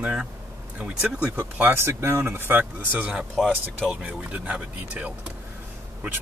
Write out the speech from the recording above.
There. And we typically put plastic down, and the fact that this doesn't have plastic tells me that we didn't have it detailed, which